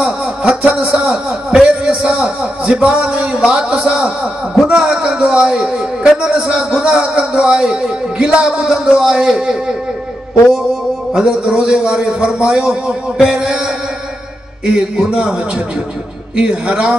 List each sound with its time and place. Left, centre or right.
0.0 s a sound: centre
1.0 s a man's voice: centre
11.1 s a man's voice: centre
14.7 s a man's voice: centre
16.3 s a man's voice: right